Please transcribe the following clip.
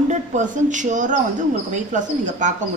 100% ஷியோராக வந்து உங்களுக்கு வெயிட் லாஸை நீங்கள் பார்க்க முடியும்.